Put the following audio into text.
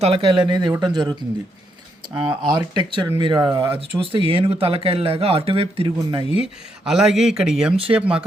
తలకాయలు అనేది ఇవ్వటం జరుగుతుంది. ఆర్కిటెక్చర్ మీరు అది చూస్తే ఏనుగు తలకాయలాగా అటువైపు తిరిగి ఉన్నాయి. అలాగే ఇక్కడ ఎం షేప్.